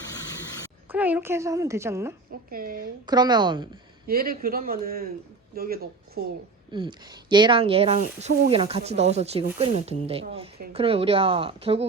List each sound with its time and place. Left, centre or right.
0.9 s speech: centre
2.5 s speech: right
3.1 s speech: centre
4.0 s speech: right
6.7 s speech: centre